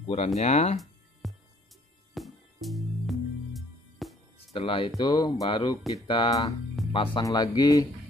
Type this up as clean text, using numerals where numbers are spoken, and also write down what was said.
Ukurannya. Setelah itu baru kita pasang lagi.